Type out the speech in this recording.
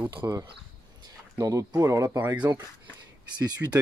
Dans d'autres pots. Alors là par exemple, c'est suite à